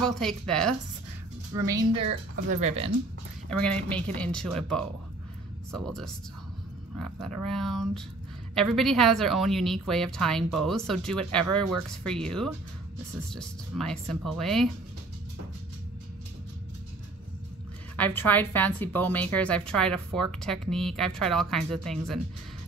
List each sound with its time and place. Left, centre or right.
0.0 s a woman's voice: centre
1.5 s a woman's voice: centre
3.4 s a woman's voice: centre
8.5 s a woman's voice: centre
17.9 s a woman's voice: centre